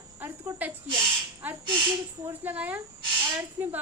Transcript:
अर्थ को टच किया, अर्थ पे उसने कुछ फोर्स लगाया और अर्थ ने।